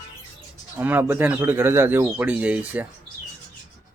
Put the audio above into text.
હમણાં બધાને થોડીક રજા જેવું પડી જાય છે.